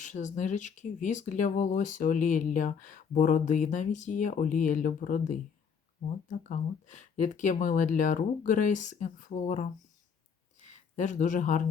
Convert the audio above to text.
Знижечки, віск для волосся, олія для бороди навіть є, олія для бороди. От така от. Рідке мило для рук Grace and Flora. Теж дуже гарні.